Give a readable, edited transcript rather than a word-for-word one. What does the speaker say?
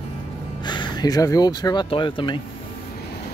E já vi o observatório também.